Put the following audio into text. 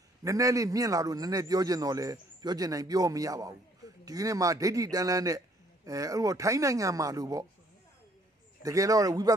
နည်းနည်းလေးမြင့်လာလို့နည်းနည်းပြောချင်တော့လဲပြောချင်တိုင်းပြောမရပါဘူး။ဒီကနေ့မှာဒိဋ္ဌိတန်းလန်းနဲ့အဲ့တော့ထိုင်းနိုင်ငံမှာလို့ပေါ့။တကယ်တော့ဝိပ